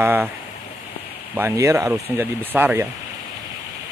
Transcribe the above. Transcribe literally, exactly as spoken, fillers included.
Banjir arusnya jadi besar ya.